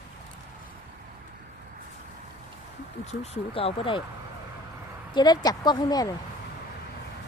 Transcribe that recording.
สูงๆก็เอาก็ได้ จะได้จับกล้องให้แม่หน่อย